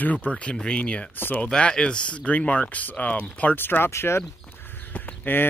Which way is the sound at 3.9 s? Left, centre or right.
Left.